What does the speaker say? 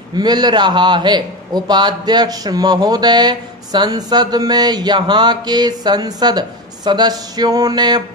मिल रहा है। उपाध्यक्ष महोदय, संसद में यहाँ के संसद सदस्यों ने।